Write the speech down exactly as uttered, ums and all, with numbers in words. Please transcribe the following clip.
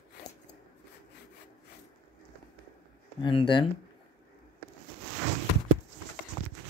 And then.